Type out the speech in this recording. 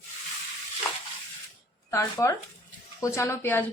তারপর কোচানো পেঁয়াজ।